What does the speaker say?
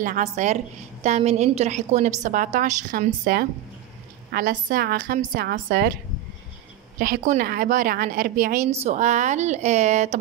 العصر. تامن انتو رح يكون ب17/5 على الساعة 5 عصر، رح يكون عبارة عن 40 سؤال. طبعا.